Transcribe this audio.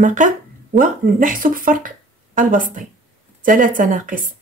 المقام ونحسب فرق البسطين. 3 ناقص.